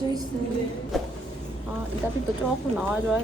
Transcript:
있어. 아, 이다빛도 조금 나와줘야.